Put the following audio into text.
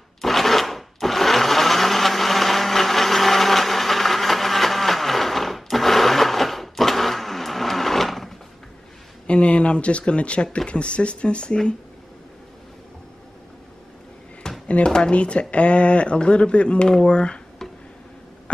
And then I'm just going to check the consistency. And if I need to add a little bit more,